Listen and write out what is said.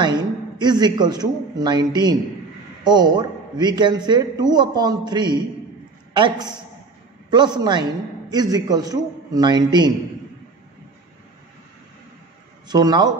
9 is equals to 19, or we can say 2 upon 3 x plus 9 is equals to 19. So now